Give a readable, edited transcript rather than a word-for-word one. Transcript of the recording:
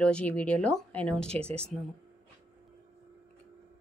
ఈరోజు ఈ వీడియోలో అనౌన్స్ చేసేస్తున్నాము.